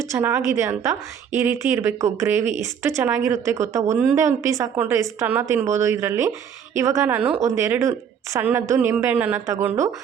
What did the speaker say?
ಚೆನ್ನಾಗಿದೆ ಅಂತ. ಈ ರೀತಿ ಇರಬೇಕು ಗ್ರೇವಿ, ಎಷ್ಟು ಚೆನ್ನಾಗಿರುತ್ತೆ ಗೊತ್ತಾ? ಒಂದೇ ಒಂದು ಪೀಸ್ ಹಾಕ್ಕೊಂಡ್ರೆ ಎಷ್ಟು ಅನ್ನ ತಿನ್ಬೋದು ಇದರಲ್ಲಿ. ಇವಾಗ ನಾನು ಒಂದೆರಡು ಸಣ್ಣದ್ದು ನಿಂಬೆಹಣ್ಣನ್ನು ತಗೊಂಡು.